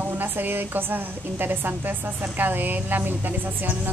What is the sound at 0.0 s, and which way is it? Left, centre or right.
A woman's voice, right.